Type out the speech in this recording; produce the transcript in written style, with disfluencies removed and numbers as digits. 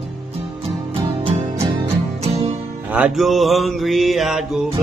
I'd go hungry, I'd go